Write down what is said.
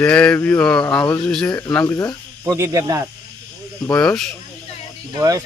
যে আহত হয়েছে, নাম কিটা? প্রদীপ দেবনাথ। বয়স? বয়স।